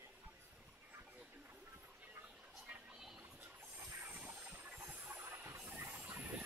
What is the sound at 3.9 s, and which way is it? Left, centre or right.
Train, right.